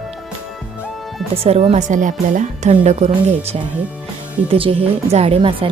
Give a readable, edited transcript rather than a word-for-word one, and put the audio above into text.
आता सर्व मसाले आपल्याला थंड करून घ्यायचे आहेत. इथे जे हे जाडे मसाले.